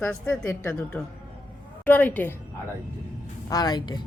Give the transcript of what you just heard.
আস্তে 1:30 দুটো, আড়াইটে, আড়াইটে।